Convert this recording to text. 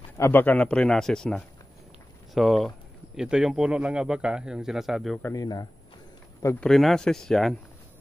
Abaka na prinases na. So, ito yung puno ng abaka, yung sinasabi ko kanina. Pag prinases yan,